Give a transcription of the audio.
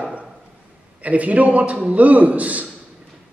And if you don't want to lose